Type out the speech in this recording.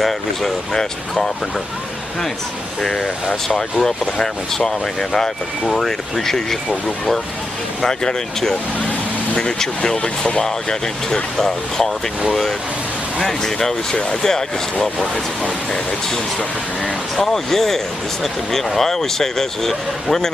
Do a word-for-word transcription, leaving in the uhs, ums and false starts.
Dad was a master carpenter. Nice. Yeah, so I grew up with a hammer and saw in my hand. I have a great appreciation for woodwork. And I got into miniature building for a while. I got into uh, carving wood. Nice. I mean, I was, uh, yeah, I just love working with wood, man. It's doing stuff with your hands. Oh, yeah. There's nothing, you know, I always say this, is women